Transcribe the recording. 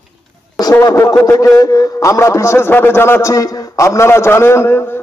সভার পক্ষ থেকে আমরা বিশেষভাবে জানাচ্ছি, আপনারা জানেন।